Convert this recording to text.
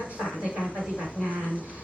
กษะในการปฏิบัติงาน